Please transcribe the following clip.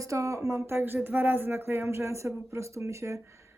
To mam tak, że dwa razy naklejam rzęsy, po prostu mi się